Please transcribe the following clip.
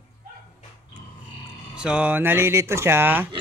So, nalilito siya.